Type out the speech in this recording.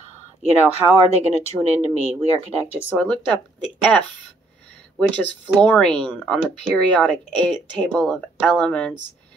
You know, how are they going to tune into me? We are connected. So I looked up the F, which is fluorine on the periodic table of elements.